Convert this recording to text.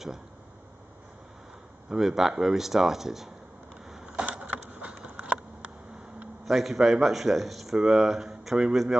And we're back where we started. Thank you very much for coming with me.